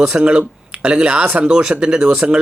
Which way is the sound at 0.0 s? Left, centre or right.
Centre.